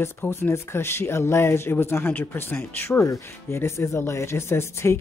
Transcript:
Just posting this because she alleged it was 100% true. Yeah, this is alleged. It says, take